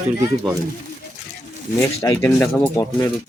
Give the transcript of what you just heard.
প্রচুর কিছু পাবেন। নেক্সট আইটেম দেখাবো কটনের।